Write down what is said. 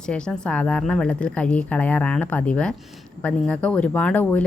ശേഷം സാധാരണ വെള്ളത്തിൽ കഴുകി കളയാറാണ് പതിവ്. അപ്പം നിങ്ങൾക്ക് ഒരുപാട് ഓയിൽ.